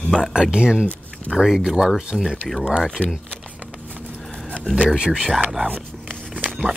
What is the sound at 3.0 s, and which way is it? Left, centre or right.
Speech, left.